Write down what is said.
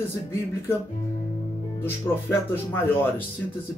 Síntese bíblica dos profetas maiores, síntese